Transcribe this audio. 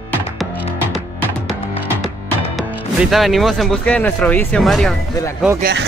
Ahorita venimos en busca de nuestro vicio, Mario, de la coca.